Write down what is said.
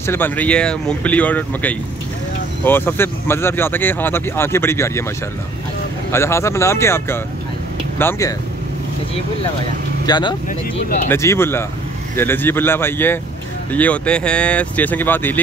बन रही है मूंगफली और मकई। और सबसे मज़ेदार जो आता है कि हाँ साहब की आंखें बड़ी प्यारी है माशाअल्लाह। अच्छा हाँ साहब, नाम क्या है आपका? नाम क्या है? नजीबुल्लाह भैया। क्या नाम? नजीबुल्लाह। ये नजीबुल्लाह भाई है। ये होते हैं स्टेशन के बाद दिल्ली।